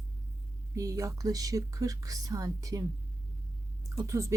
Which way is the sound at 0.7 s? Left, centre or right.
Centre.